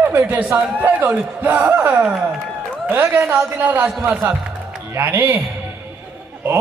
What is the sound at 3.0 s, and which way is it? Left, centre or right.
Speech, right.